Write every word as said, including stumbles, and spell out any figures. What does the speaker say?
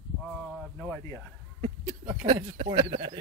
Uh, I have no idea. I kind of just pointed at it.